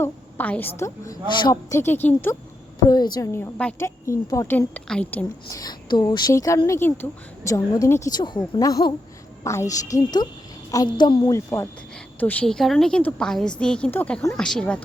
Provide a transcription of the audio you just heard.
পায়েস তো সব থেকে কিন্তু প্রয়োজনীয় বা একটা ইম্পর্ট্যান্ট আইটেম। তো সেই কারণে কিন্তু জন্মদিনে কিছু হোক না হোক, পায়েস কিন্তু একদম মূল পদ। তো সেই কারণে কিন্তু পায়েস দিয়ে কিন্তু ওকে এখন আশীর্বাদ।